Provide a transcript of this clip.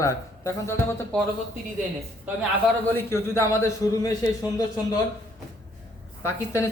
তখন চলে যাবো হচ্ছে পরবর্তী ডিজাইনে। তো আমি আবারও বলি, কেউ যদি আমাদের শোরুমে সেই সুন্দর সুন্দর পাকিস্তানি।